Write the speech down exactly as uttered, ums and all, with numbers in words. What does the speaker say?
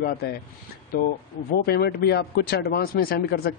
बात है। तो वो पेमेंट भी आप कुछ एडवांस में सेंड कर सकते।